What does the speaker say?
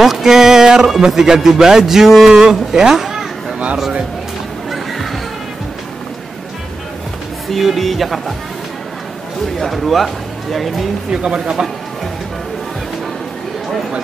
Boker, masih ganti baju, ya. Kemarin. See you di Jakarta. Kita berdua, yang ini see you kapan-kapan.